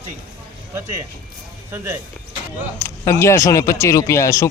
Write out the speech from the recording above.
25 Sanjay. 1125 રૂપિયા.